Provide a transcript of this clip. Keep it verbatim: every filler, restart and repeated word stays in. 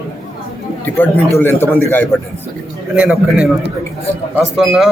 Department వాళ్ళు ఎంతమంది గాయపడ్డారు? నేను ఒక్కనే. వాస్తవంగా.